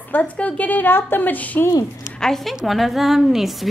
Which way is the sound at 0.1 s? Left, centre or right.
Left.